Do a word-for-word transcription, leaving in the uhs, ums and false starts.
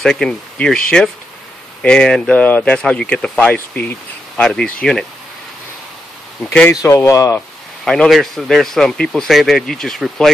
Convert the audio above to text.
Second gear shift, and uh, that's how you get the five speed out of this unit. Okay, so uh, I know there's there's some people say that you just replace.